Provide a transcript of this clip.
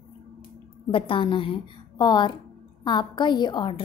बताना है और आपका ये ऑर्डर।